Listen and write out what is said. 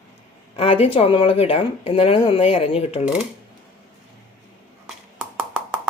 ആദ്യം ചുവന്ന മുളക് ഇടാം, എന്നാലാണ് നന്നായി അരഞ്ഞു കിട്ടുള്ളൂ.